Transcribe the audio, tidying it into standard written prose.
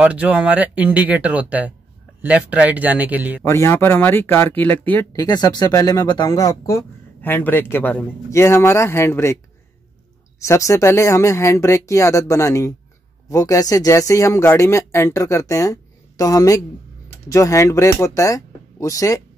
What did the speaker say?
और जो हमारे इंडिकेटर होता है लेफ्ट राइट जाने के लिए, और यहाँ पर हमारी कार की लगती है। ठीक है, सबसे पहले मैं बताऊंगा आपको हैंड ब्रेक के बारे में। ये हमारा हैंड ब्रेक। सबसे पहले हमें हैंड ब्रेक की आदत बनानी है। वो कैसे, जैसे ही हम गाड़ी में एंटर करते हैं तो हमें जो हैंड ब्रेक होता है उसे